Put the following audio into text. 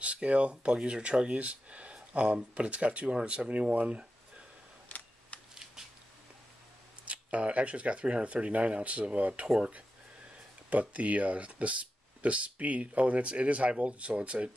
scale, buggies or truggies, but it's got 271. Actually, it's got 339 ounces of torque, but the speed. Oh, and it is high voltage, so it's a